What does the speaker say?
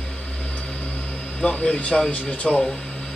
Not really challenging at all.